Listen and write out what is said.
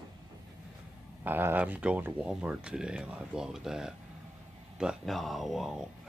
I'm going to Walmart today. I might vlog that. But no, I won't.